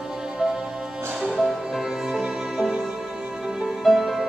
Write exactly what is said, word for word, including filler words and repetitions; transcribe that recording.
(no speech)